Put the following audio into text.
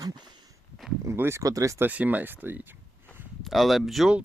Близько 300 сімей стоїть. Але бджол.